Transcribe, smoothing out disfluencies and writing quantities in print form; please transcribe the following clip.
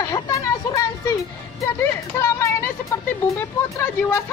Kejahatan asuransi. Jadi selama ini seperti Bumi Putra Jiwa.